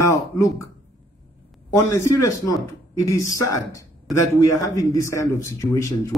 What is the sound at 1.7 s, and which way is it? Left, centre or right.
A man's voice, centre.